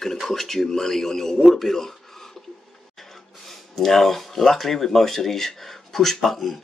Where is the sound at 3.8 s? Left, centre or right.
Centre.